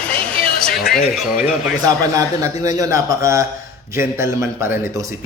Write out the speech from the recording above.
Okay, so yun, pag-usapan natin. Tingnan nyo, napaka gentleman pa rin itong si